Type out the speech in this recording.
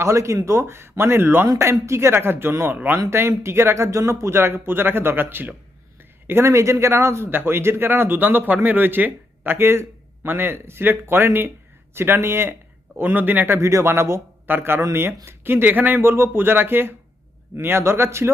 তাহলে কিন্তু মানে লং টাইম টিকে রাখার জন্য, লং টাইম টিকে রাখার জন্য পূজা রাখে দরকার ছিল। এখানে আমি এজেন্ট রানা, দেখো এজেন্ট রানা দুর্দান্ত ফর্মে রয়েছে, তাকে মানে সিলেক্ট করেনি, সেটা নিয়ে অন্যদিন একটা ভিডিও বানাবো তার কারণ নিয়ে। কিন্তু এখানে আমি বলবো পূজা রাখে নেওয়া দরকার ছিল।